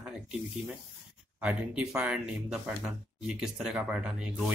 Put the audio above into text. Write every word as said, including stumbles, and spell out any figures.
है एक्टिविटी में। Identify and name the pattern, ये किस तरह का पैटर्न है, ग्रोइंग।